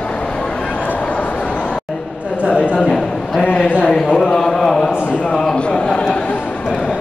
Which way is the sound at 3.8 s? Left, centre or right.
Centre.